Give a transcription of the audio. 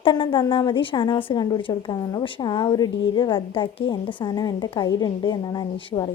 10 എണ്ണം തന്നാൽ മതി, ഷാനവാസ് കണ്ടുപിടിച്ച് കൊടുക്കാമെന്ന് പറഞ്ഞു. പക്ഷേ ആ ഒരു ഡീല് റദ്ദാക്കി, എന്റെ സാധനം എന്റെ കയ്യിലുണ്ട് എന്നാണ് അനീഷ് പറയുന്നത്.